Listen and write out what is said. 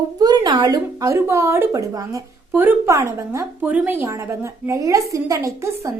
ஒவ்வொரு நாளும் அறுபாடுபடுவாங்க. பொறுப்பானவங்க, பொறுமையானவங்க, நல்ல சிந்தனைக்கு.